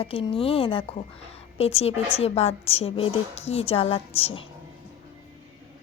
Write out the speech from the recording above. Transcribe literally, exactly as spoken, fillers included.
নিয়ে দেখো পেঁচিয়ে পেঁচিয়ে বাঁধছে, বেঁধে কি জ্বালাচ্ছে।